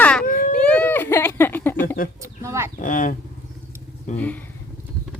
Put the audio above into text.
มาวัด เออ